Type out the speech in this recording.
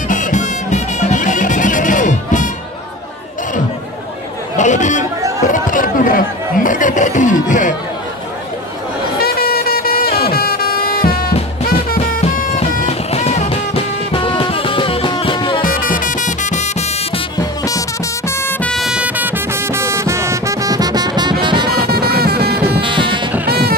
Balobi otala kuna ndenge bebi.